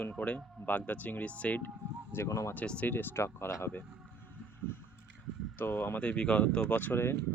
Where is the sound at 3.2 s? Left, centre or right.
Left.